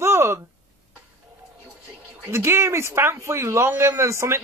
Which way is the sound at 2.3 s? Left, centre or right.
Right.